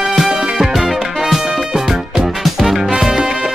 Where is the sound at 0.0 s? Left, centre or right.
Centre.